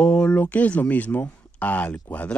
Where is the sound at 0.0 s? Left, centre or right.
Centre.